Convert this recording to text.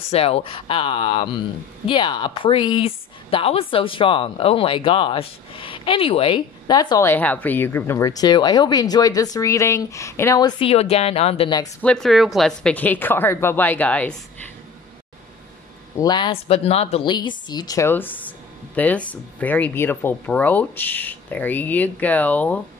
So, yeah, a priest. That was so strong. Oh my gosh. Anyway, that's all I have for you, group number 2. I hope you enjoyed this reading, and I will see you again on the next flip through. Plus, pick a card. Bye-bye, guys. Last but not the least, you chose this very beautiful brooch. There you go.